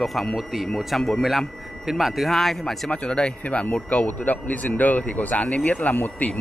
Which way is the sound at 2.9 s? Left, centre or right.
Centre.